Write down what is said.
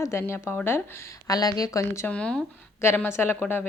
ధనియా powder, అలాగే కొంచెము గరం మసాలా కూడా.